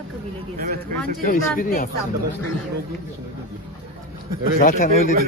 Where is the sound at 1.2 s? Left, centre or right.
Left.